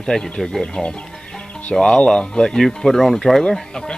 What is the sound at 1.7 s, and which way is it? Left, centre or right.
Speech, centre.